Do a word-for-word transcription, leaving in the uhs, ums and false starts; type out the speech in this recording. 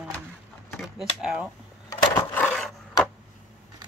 Take this out.